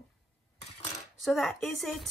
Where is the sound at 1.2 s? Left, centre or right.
Centre.